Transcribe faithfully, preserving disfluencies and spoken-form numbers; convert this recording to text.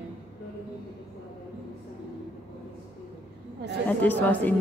Glory be to the Father, and to the Son, and to the Holy Spirit. As it was in